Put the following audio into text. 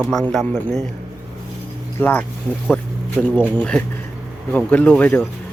มังดำแบบนี้ ลากมันขดเป็นวงเลย ผมขึ้นรูปให้ดู